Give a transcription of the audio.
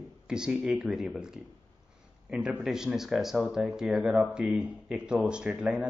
किसी एक वेरिएबल की। इंटरप्रिटेशन इसका ऐसा होता है कि अगर आपकी एक तो स्ट्रेट लाइन।